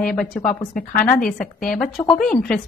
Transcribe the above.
है, बच्चे को आप उसमें खाना दे सकते हैं, बच्चों को भी इंटरेस्ट।